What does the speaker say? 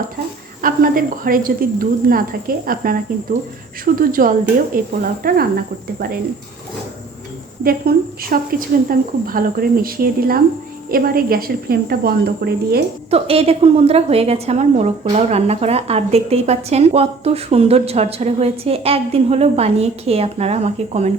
কথা, আপনাদের ঘরে যদি দুধ না থাকে আপনারা কিন্তু শুধু জল দিয়েও এই পোলাওটা রান্না করতে পারেন। দেখুন সব কিছু কিন্তু আমি খুব ভালো করে মিশিয়ে দিলাম। এবারে গ্যাসের ফ্লেমটা বন্ধ করে দিয়ে তো এই দেখুন বন্ধুরা, হয়ে গেছে আমার মোরগ পোলাও রান্না করা। আর দেখতেই পাচ্ছেন কত সুন্দর ঝরঝরে হয়েছে। একদিন হলেও বানিয়ে খেয়ে আপনারা আমাকে কমেন্ট